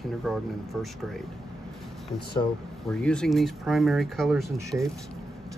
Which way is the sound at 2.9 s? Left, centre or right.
Centre.